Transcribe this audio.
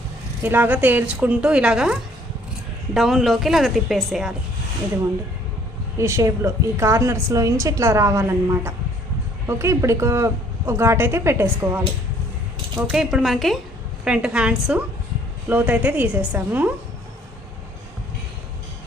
ఇలాగ తేల్చుకుంటూ ఇలాగా డౌన్లోకి ఇలాగ తిప్పేసేయాలి. ఇదిగోండి, ఈ షేప్లో ఈ కార్నర్స్లో నుంచి ఇట్లా రావాలన్నమాట. ఓకే, ఇప్పుడు ఒక ఘాట్ అయితే పెట్టేసుకోవాలి. ఓకే, ఇప్పుడు మనకి ఫ్రంట్ హ్యాండ్స్ లోతు అయితే తీసేసాము.